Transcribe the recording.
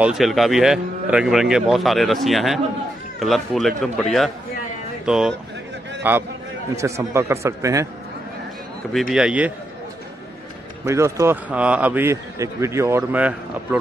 Wholesale का भी है, रंग बिरंगे बहुत सारे रस्सियाँ हैं, कलरफुल एकदम बढ़िया। तो आप इनसे संपर्क कर सकते हैं, कभी भी आइए। भाई दोस्तों अभी एक वीडियो और मैं अपलोड।